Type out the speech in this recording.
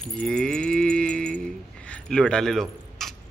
ये लो बेटा, ले लो।